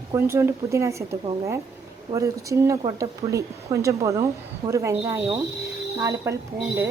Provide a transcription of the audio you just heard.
கொஞ்சோண்டு புதினா சேர்த்துக்கோங்க. ஒரு சின்ன கொட்டை புளி கொஞ்சம் போதும். ஒரு வெங்காயம், 4 பல் பூண்டு.